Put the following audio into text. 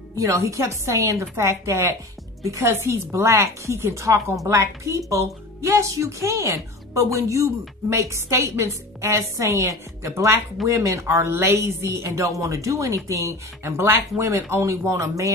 You know, he kept saying the fact that because he's black, he can talk on black people. Yes, you can. But when you make statements as saying that black women are lazy and don't want to do anything, and black women only want a man